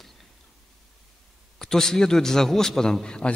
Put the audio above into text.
Кто следует за Господом, а